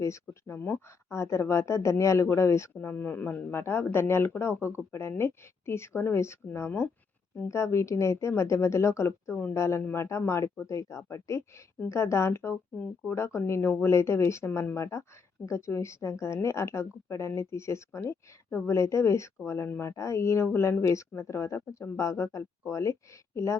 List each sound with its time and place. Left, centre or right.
0.0 s a woman's voice: left
9.3 s speech: left
9.6 s a woman's voice: left